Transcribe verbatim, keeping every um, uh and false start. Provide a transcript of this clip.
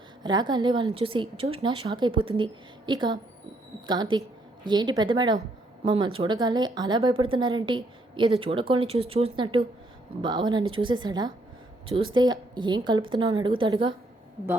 రాగానే వాళ్ళని చూసి జ్యోత్స్న షాక్ అయిపోతుంది. ఇక కార్తీక్, ఏంటి పెద్ద మేడం మమ్మల్ని చూడగానే అలా భయపడుతున్నారేంటి? ఏదో చూడకోని చూ చూసినట్టు. బావ నన్ను చూసేశాడా? చూస్తే ఏం కలుపుతున్నావు అని అడుగుతాడుగా.